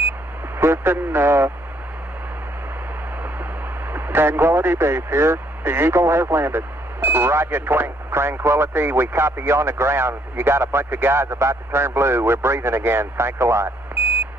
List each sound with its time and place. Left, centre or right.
0.6 s speech: right
3.9 s speech: right